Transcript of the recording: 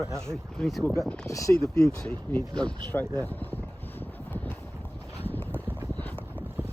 You need to go to see the beauty. You need to go straight there.